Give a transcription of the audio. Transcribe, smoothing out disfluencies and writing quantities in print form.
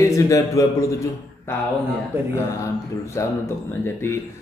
Sudah 27 tahun ya. Hampir, ya. Hampir 27 tahun untuk menjadi